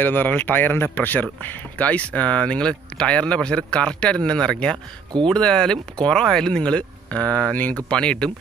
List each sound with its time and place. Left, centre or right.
0.0 s speech: left